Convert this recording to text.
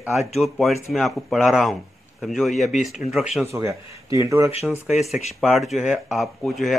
आज जो पॉइंट्स मैं आपको पढ़ा रहा हूँ, समझो ये अभी इंट्रोडक्शंस हो गया, तो इंट्रोडक्शंस का ये सेक्शन पार्ट जो है आपको जो है।